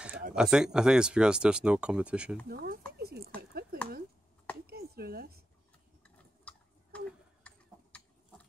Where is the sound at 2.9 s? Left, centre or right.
Right.